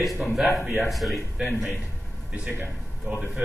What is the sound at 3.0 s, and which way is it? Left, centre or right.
Speech, centre.